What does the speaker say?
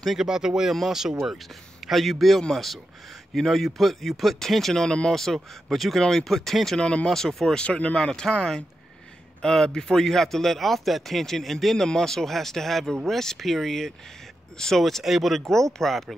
Think about the way a muscle works, how you build muscle. You know, you put tension on a muscle, but you can only put tension on a muscle for a certain amount of time before you have to let off that tension, and then the muscle has to have a rest period so it's able to grow properly.